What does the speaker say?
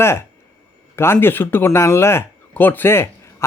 காந்தியை சுட்டு கொண்டான்ல கோட்ஸே.